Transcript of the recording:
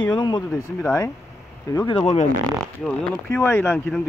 요능 모드도 있습니다. 여기도 보면 요는 PY라는 기능도.